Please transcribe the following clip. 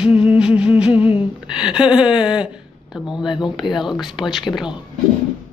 Tá bom, vai, vamos pegar logo esse pote e quebrar logo.